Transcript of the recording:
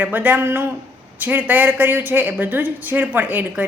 બદામનું છીણ તૈયાર કર્યું છે એ બધું જ છીણ પણ એડ કરી.